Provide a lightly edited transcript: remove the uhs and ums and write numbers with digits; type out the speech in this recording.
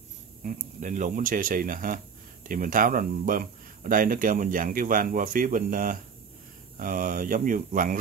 Để lủng bánh xe xì nè ha. Thì mình tháo ra mình bơm. Ở đây nó kêu mình vặn cái van qua phía bên giống như vặn.